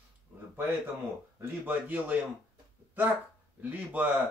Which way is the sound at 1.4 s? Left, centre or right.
Right.